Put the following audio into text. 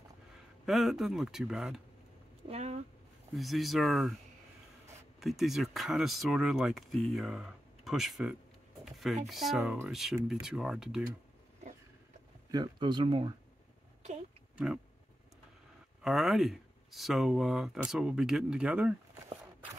Yeah, that doesn't look too bad. No. These are, I think these are kind of sort of like the push fit figs, so it shouldn't be too hard to do. Yep, those are more. Okay. Yep. Alrighty. So that's what we'll be getting together.